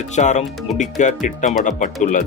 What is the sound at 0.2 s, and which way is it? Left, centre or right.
Speech, left.